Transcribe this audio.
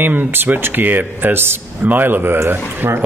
Same switchgear as my Laverda, right.